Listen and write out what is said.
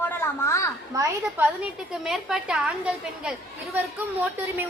போடலாமா? வயது 18க்கு மேற்பட்ட ஆண்கள் பெண்கள் இருவருக்கும் ஓட்டுரிமை.